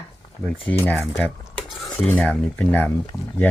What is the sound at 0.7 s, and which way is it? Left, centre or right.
Cutlery, centre.